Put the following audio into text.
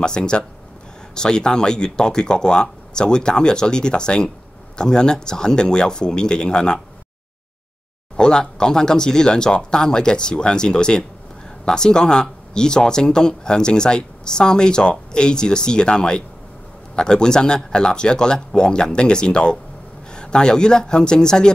物性質，所以單位越多缺角嘅話，就會減弱咗呢啲特性，咁樣呢，就肯定會有負面嘅影響啦。好啦，講翻今次呢兩座單位嘅朝向線圖先。嗱，先講下以座正東向正西3A 座 A 至到 C 嘅單位。嗱，佢本身呢係立住一個咧旺人丁嘅線圖，但係由於咧向正西呢一